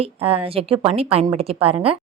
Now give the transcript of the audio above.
Secure பண்ணி பயன்படுத்தி பாருங்கள்.